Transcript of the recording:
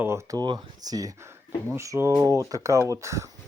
То ці. Тому що така от.